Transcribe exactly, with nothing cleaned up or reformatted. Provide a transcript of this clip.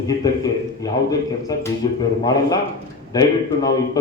ಹಿತಕ್ಕೆ ಯಾವುದೇ ಕೆಲಸ ಬಿಜೆಪಿಯವರು ಮಾಡಲ್ಲ. ದಯವಿಟ್ಟು ನಾವು.